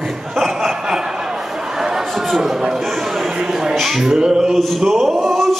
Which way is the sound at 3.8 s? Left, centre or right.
Centre.